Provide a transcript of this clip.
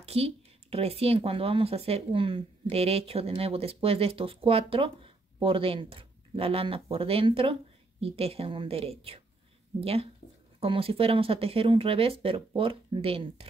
Aquí recién cuando vamos a hacer un derecho de nuevo después de estos 4, por dentro, la lana por dentro y tejen un derecho, ¿ya? Como si fuéramos a tejer un revés, pero por dentro.